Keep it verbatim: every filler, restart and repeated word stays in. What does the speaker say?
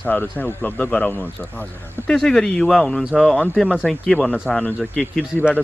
चाहिँ उपलब्ध गराउनुहुन्छ। हजुर। त्यसै गरी युवा हुनुहुन्छ, अन्त्यमा चाहिँ के भन्न चाहनुहुन्छ? के कृषिबाट?